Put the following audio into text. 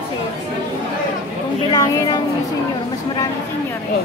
Kasi kung bilangin ng senior, mas maraming senior.